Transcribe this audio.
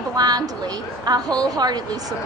Blindly, I wholeheartedly support.